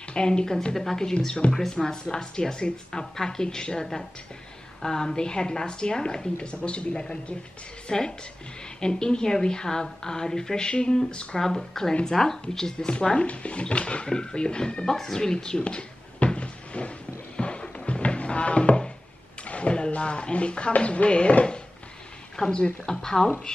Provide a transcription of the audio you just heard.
And you can see the packaging is from Christmas last year. So it's a package that they had last year. I think it was supposed to be like a gift set. And in here we have a refreshing scrub cleanser, which is this one. Let me just open it for you. The box is really cute. Oh la la. And it comes with a pouch.